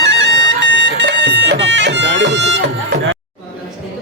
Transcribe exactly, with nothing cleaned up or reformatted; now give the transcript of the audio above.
Daddy.